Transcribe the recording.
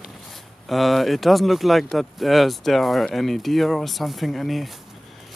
It doesn't look like that there are any deer or something any.